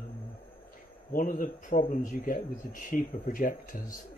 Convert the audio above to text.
One of the problems you get with the cheaper projectors